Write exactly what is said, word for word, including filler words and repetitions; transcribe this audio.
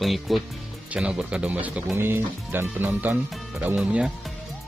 Pengikut channel Berkah Domba Sukabumi dan penonton pada umumnya.